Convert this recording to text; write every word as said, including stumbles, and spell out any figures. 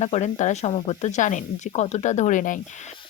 করেন তারা সম্ভবত জানেন যে কতটা ধরে নেয়।